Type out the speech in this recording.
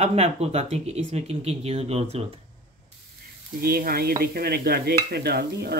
अब मैं आपको बताती हूँ कि इसमें किन किन चीज़ों की और ज़रूरत है। जी हाँ, ये देखिए मैंने गाजरें इसमें डाल दी और।